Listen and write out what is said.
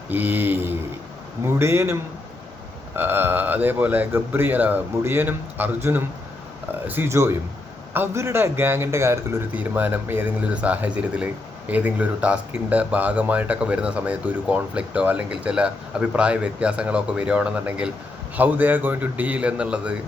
ഈ മുടിയനും അതേപോലെ മുടിയനും അർജുനും സിജോയും അവരുടെ ഗ്യാങ്ങിന്റെ കാര്യത്തിലൊരു തീരുമാനം ഏതെങ്കിലും ഒരു സാഹചര്യത്തിൽ ഏതെങ്കിലും ഒരു ടാസ്കിന്റെ ഭാഗമായിട്ടൊക്കെ വരുന്ന സമയത്ത് ഒരു കോൺഫ്ലിക്റ്റോ അല്ലെങ്കിൽ ചില അഭിപ്രായ വ്യത്യാസങ്ങളോ ഒക്കെ വരികയാണെന്നുണ്ടെങ്കിൽ how they are going to deal എന്നുള്ളത്.